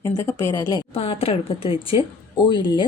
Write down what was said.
എന്തൊക്കെ പേരല്ലേ. പാത്രം അടുപ്പത്ത് വെച്ച് ഓയിലിൽ